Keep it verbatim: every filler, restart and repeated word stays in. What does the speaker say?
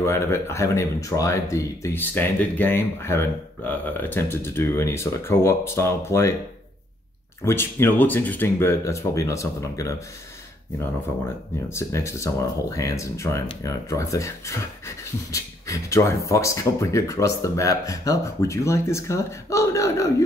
Out of it. I haven't even tried the, the standard game. I haven't uh, attempted to do any sort of co-op style play, which, you know, looks interesting, but that's probably not something I'm gonna, you know, I don't know if I wanna, you know, sit next to someone and hold hands and try and, you know, drive the, drive, drive Fox Company across the map. Oh, would you like this card? Oh, no, no, you.